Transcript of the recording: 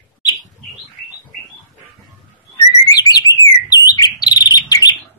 (no speech)